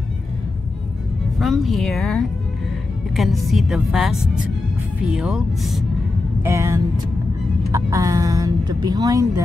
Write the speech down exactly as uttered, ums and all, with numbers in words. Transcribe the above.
From here, you can see the vast fields, and and behind.